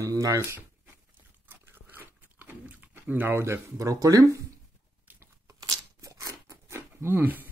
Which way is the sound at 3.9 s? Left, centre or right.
Right.